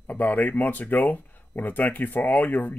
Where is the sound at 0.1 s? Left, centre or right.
Left.